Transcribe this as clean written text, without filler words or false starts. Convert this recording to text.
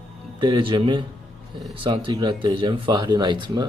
Derece mi, santigrat derece mi, Fahrenheit mı?